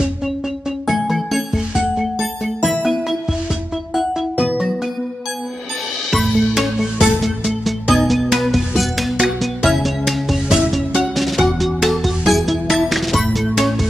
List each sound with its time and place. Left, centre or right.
0.8 s music: centre
4.4 s music: centre
6.0 s music: centre